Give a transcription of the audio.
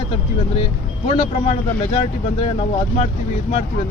ತರ್ತೀವಿ ಅಂದರೆ, ಪೂರ್ಣ ಪ್ರಮಾಣದ ಮೆಜಾರಿಟಿ ಬಂದರೆ ನಾವು ಅದು ಮಾಡ್ತೀವಿ, ಇದು ಮಾಡ್ತೀವಿ.